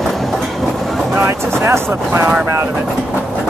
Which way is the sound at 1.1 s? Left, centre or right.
Right.